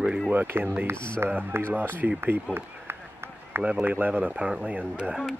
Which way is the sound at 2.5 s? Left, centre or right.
Right.